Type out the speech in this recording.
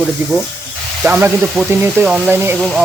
করে দিব। তো আমরা কিন্তু প্রতিনিয়তই অনলাইনে এবং